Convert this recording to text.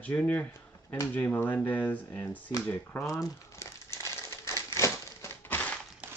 Jr., MJ Melendez, and CJ Cron.